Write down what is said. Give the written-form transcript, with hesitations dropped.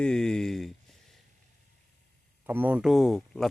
Khammam to.